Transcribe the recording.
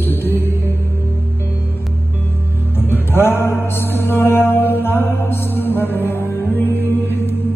To be, and the past cannot outlast the memory.